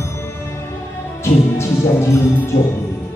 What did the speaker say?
请纪将军就位。